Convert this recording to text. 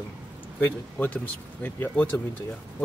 Wait, autumn, wait, yeah, autumn, winter, yeah.